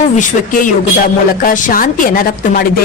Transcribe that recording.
ವಿಶ್ವಕ್ಕೆ ಯೋಗದ ಮೂಲಕ ಶಾಂತಿಯನ್ನ ರಫ್ತು ಮಾಡಿದೆ.